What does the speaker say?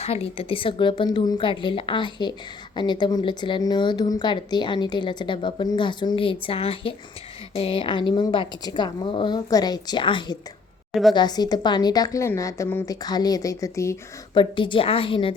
खाली, तर ते सगळं पण धुवून काढलेलं आहे. आणि आता म्हटलं चला नळ धुवून काढते आणि तेलाचा डबा पण घासून घ्यायचा आहे आणि मग बाकीचे कामं करायचे आहेत. तर बघा, असं इथं पाणी टाकलं ना तर मग ते खाली येतं. इथं ती पट्टी जी आहे ना.